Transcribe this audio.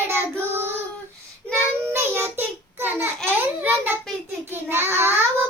Nannaya Tikkana Errana పితికిన ఆవు.